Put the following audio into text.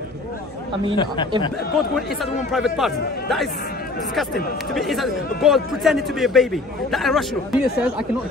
I mean, if God going inside a woman's private parts, that is disgusting. To be inside, God pretending to be a baby, that irrational. Jesus says, I cannot.